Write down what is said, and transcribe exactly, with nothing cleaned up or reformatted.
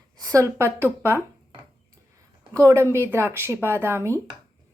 ಸ್ವಲ್ಪ ತುಪ್ಪ, ಗೋಡಂಬಿ, ದ್ರಾಕ್ಷಿ, ಬಾದಾಮಿ.